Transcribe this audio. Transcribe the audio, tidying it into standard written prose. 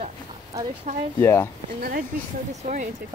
Other side? Yeah. And then I'd be so disoriented.